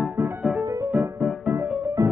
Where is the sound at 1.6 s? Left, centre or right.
Right.